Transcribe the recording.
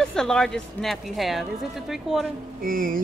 What's the largest nap you have? Is it the 3/4?